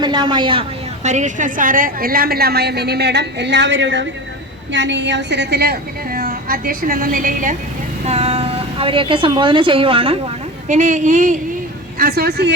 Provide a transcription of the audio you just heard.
എല്ലാമായ Harikrishna sir, എല്ലാമെല്ലാമായ mini madam, എല്ലാവരോടും ഞാൻ ഈ അവസരത്തിൽ അധ്യക്ഷൻ എന്ന നിലയിൽ അവരെയൊക്കെ സംബോധന ചെയ്യുവാണ്. ഇനി ഈ.